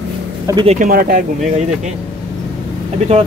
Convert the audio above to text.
अभी देखिए हमारा टायर घूमेगा, ये देखें अभी थोड़ा।